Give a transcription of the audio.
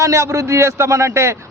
అభివృద్ధి చేస్తామనంటే.